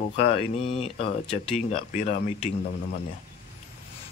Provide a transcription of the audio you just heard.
Semoga ini jadi nggak piramiding teman-teman ya.